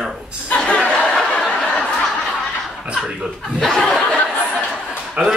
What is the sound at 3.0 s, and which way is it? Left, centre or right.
Speech, centre.